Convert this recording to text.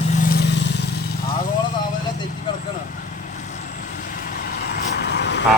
ആഗോള താപനില തെറ്റി കിടക്കണം.